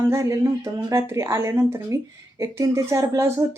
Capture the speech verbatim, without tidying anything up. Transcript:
झालेलं नव्हतं. मग रात्री आल्यानंतर मी एक तीन ते चार ब्लाऊज होते.